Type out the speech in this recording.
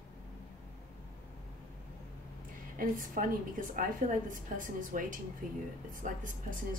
And it's funny because I feel like this person is waiting for you. It's like this person is